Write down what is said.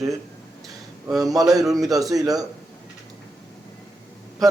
Malheiro müdahalesiyle.